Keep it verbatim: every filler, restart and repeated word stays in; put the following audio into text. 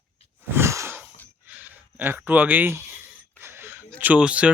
একটু আগেই চৌষট্টি।